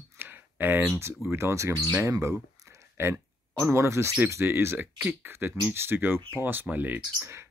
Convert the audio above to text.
And we were dancing a mambo, and on one of the steps there is a kick that needs to go past my legs.